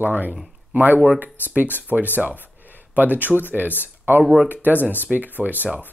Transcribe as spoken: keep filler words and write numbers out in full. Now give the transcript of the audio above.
Line, "My work speaks for itself." But the truth is, our work doesn't speak for itself.